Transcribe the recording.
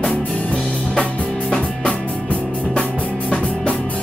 (no speech)